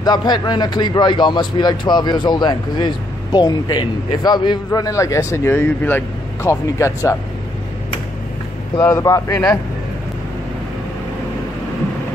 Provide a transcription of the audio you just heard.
That petrol in a Cleber I got must be like 12 years old then, because it is bonking. If it was running like this in here, you'd be like coughing your guts up. Put that in the battery in there.